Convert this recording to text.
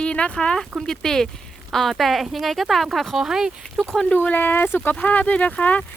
นะคะ คุณกิติแต่ยังไงก็ตามค่ะ ขอให้ทุกคนดูแลสุขภาพด้วยนะคะ